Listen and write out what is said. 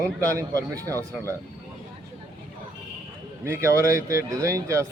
Town planning permission అవసరం లేదు. మీకు ఎవరైతే డిజైన్ చేస్తారో.